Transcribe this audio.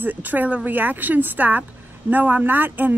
Trailer reaction stop. No, I'm not in.